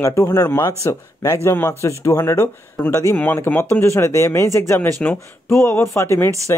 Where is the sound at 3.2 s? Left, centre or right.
Left.